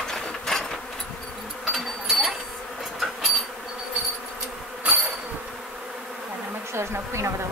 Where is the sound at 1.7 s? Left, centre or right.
Centre.